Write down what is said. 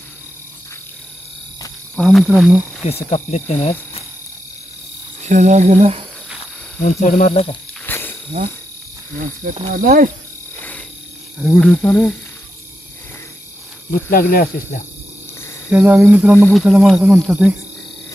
पहा मित्रांनो, केस कापलेत त्याने आज. ह्या जागेला वन साईड मारला का? One side मारलाय. अरे व्हिडिओ चालू आहे. भूत लागले असेसला. त्या जागी मित्रांनो भूताला माणसं म्हणतात ते.